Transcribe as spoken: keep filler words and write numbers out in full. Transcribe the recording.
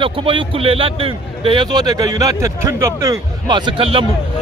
Da kuma Yukulela ɗin da ya zo daga United Kingdom ɗin, masu kallon mu.